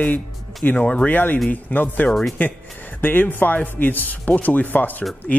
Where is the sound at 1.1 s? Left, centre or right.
Left.